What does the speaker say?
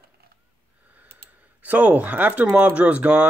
So after Mobdro's gone,